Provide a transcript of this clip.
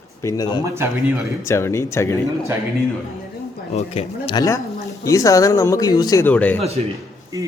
പിന്നെ അമ്മ ചവിണി പറയും. ചവണി, ചകിണി. ഞങ്ങൾ ചകിണി എന്ന് പറയും. ഓക്കെ. അല്ല, ഈ സാധനം നമുക്ക് യൂസ് ചെയ്തൂടെ? എന്നാ ശരി, ഈ